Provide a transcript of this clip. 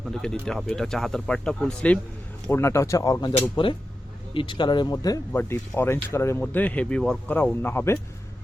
আপনাদেরকে দিতে হবে। এটা হচ্ছে হাতের পার্টটা ফুল স্লিভ, ওড়নাটা হচ্ছে অর্গানজার উপরে ইচ কালারের মধ্যে বা ডিপ অরেঞ্জ কালারের মধ্যে হেভি ওয়ার্ক করা ওড়না হবে।